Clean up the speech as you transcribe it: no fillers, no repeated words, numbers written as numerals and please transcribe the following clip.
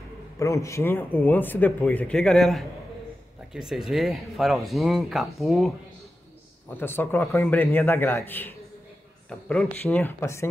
Prontinha, o antes e depois. Aqui, galera. Aqui vocês vê, farolzinho, capô. Falta só colocar o embleminha da grade. Tá prontinha para ser.